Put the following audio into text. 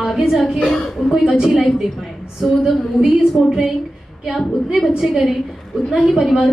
आगे जाके उनको एक अच्छी लाइफ दे पाएँ। So the movie is portraying कि आप उतने बच्चे करें, उतना ही परिवार।